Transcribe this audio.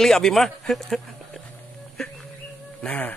Abi mah. Nah.